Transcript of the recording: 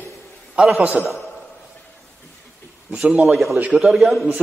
Arafasida musulmonlarga qilich ko'targan.